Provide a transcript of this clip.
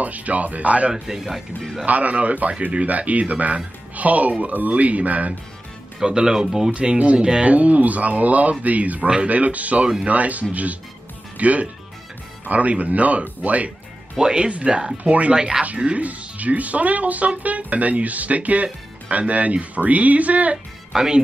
Jarvis. I don't think I can do that. I don't know if I could do that either, man. Holy, man. Got the little ball things again. Balls, I love these, bro. They look so nice and just good. I don't even know. Wait. What is that? You're pouring like juice on it or something? And then you stick it, and then you freeze it? I mean,